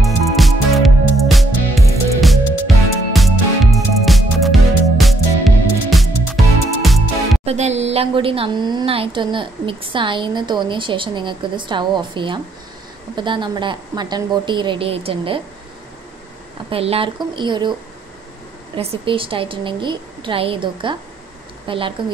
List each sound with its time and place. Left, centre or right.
0.0 s music: centre
7.4 s a woman's voice: right
16.7 s a woman's voice: right
18.8 s a woman's voice: right